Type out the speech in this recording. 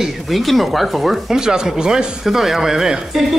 Vem aqui no meu quarto, por favor. Vamos tirar as conclusões? Você também, Rafael, venha.